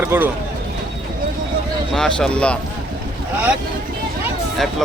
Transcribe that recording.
গরু মাশাআল্লাহ। 1।